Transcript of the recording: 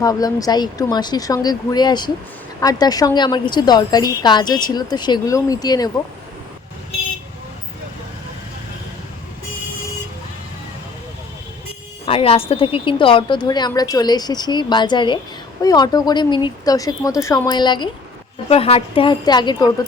ভাবলাম যাই একটু মাসির সঙ্গে ঘুরে আসি, আর তার সঙ্গে আমার কিছু দরকারি কাজও ছিল, তো সেগুলোও মিটিয়ে নেব। আর রাস্তা থেকে কিন্তু অটো ধরে আমরা চলে এসেছি বাজারে। ওই অটো করে মিনিট 10 মতো সময় লাগে। তারপর হাঁটতে হাঁটতে আগে টোটো।